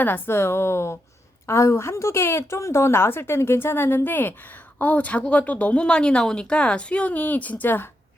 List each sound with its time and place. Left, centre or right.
0.0 s a woman's voice: left